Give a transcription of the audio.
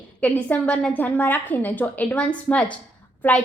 કે ડિસેમ્બરને ધ્યાનમાં રાખીને જો એડવાન્સમાં જ ફ્લાઇટ.